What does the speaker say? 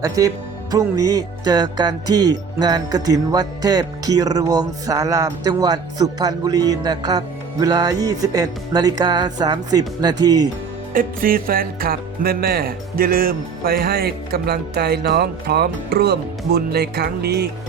อาทิตย์ พรุ่งนี้เจอกันที่งานกฐินวัดเทพคีรีวงศาราม จังหวัดสุพรรณบุรีนะครับ เวลา 21:30 นาที FC แฟนคลับแม่ๆ อย่าลืมไปให้กำลังใจน้องพร้อมร่วมบุญในครั้งนี้